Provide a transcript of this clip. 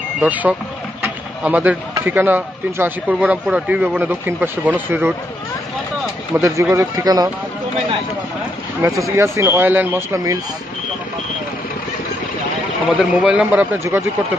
দর্শক, আমাদের ঠিকানা 380 পূর্ব রামপুরা, টিভি ভবনের দক্ষিণ পাশে বনশ্রী রোড। আমাদের যোগাযোগ ঠিকানা messrs Yasin oil and masala mills. আমাদের মোবাইল নাম্বার আপনি যোগাযোগ করতে।